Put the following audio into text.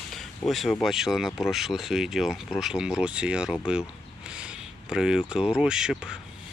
Ось ви бачили на прошлих відео, в прошлому році я робив прививки у розщеп.